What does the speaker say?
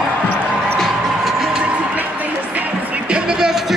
And the best.